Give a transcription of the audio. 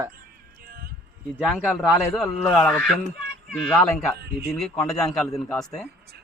ఈ జాంకాయలు రాలేదు, దీనికి రాలే ఇంకా. దీనికి కొండ జాంకాయలు దీనికి కాస్తాయి.